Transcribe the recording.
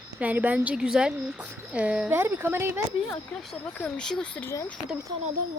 Yani bence güzel. Ver bir kamerayı, ver bir. Arkadaşlar, bakın bir şey göstereceğim. Şurada bir tane adam var.